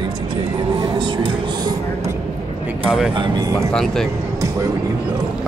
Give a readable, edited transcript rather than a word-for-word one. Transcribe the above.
Aquí cabe bastante. Where would you go?